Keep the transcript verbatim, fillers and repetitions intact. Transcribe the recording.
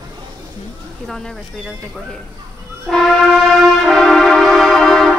Hmm? He's all nervous because he doesn't think we're here.